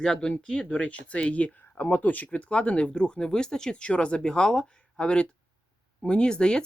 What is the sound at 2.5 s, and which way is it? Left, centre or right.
Speech, left.